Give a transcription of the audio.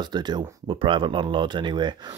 As they do with private landlords anyway.